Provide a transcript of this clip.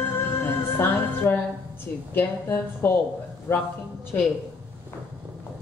And side step together forward, rocking chair.